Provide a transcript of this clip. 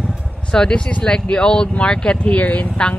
So this is like the old market here in Tang.